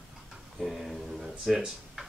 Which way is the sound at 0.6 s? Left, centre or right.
Centre.